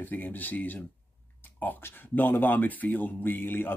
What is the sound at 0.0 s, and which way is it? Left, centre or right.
Speech, left.